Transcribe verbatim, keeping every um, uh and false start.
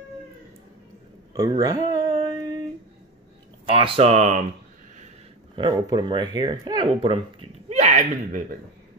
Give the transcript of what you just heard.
All right. Awesome. All right, we'll put them right here. Yeah, we'll put them. Yeah.